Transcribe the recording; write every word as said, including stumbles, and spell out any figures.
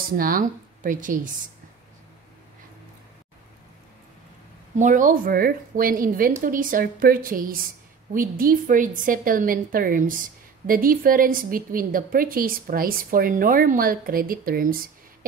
Ng purchase. Moreover, when inventories are purchased with deferred settlement terms, the difference between the purchase price for normal credit terms.